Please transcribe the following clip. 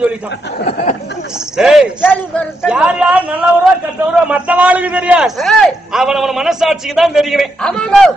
சொல்லிட்டான். யார் யார் நல்லவரோ கெட்டவரோ மத்தவாளுக்கு தெரியாது, அவன் அவன் மனசாட்சிக்கு தான் தெரியுமே. ஆமாங்க.